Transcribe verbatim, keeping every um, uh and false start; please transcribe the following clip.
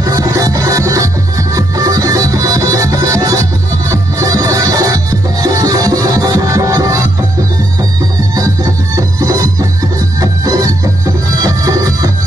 (no speech)